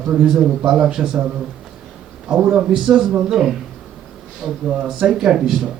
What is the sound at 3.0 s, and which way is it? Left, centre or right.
Speech, centre.